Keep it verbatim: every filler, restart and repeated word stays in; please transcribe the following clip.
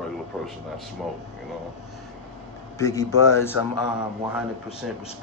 Regular person that smoke, you know. Biggie Buzz, I'm um, one hundred percent respect.